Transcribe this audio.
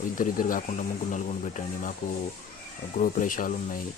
ఇద్దరిద్దరు కాకుండా ముగ్గురు నలుగురు పెట్టండి, మాకు గృహప్రవేశాలు ఉన్నాయి.